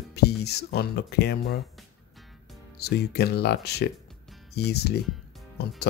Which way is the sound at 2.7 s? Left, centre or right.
Left.